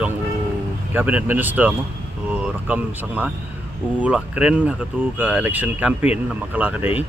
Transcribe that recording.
Jong u cabinet minister mo u Rakkam Sangma u la kren ha katu ka election campaign na makala ka dei.